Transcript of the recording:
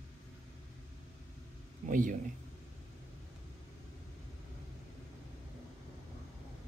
もういいよね。